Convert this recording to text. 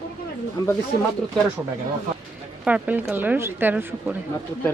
আমরা দিচ্ছি মাত্র 1300 টাকা। পার্পল কালার 1300 করে। মাত্র।